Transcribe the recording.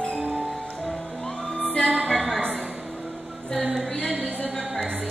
Seth Barcarse. Son of Maria and Lisa Barcarse.